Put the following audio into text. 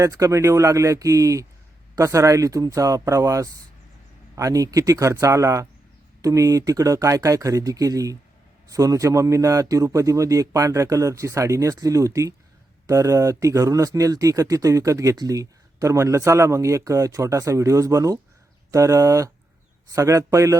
बऱ्याच कमेंट येऊ लागल्या की कसं राहिली तुमचा प्रवास आणि किती खर्च आला, तुम्ही तिकडं काय काय खरेदी केली. सोनूच्या मम्मीनं तिरुपतीमध्ये एक पांढऱ्या कलरची साडी नेसलेली होती, तर ती घरूनच नेलती का तिथं विकत घेतली? तर म्हणलं चला मग एक छोटासा व्हिडिओज बनवू. तर सगळ्यात पहिलं.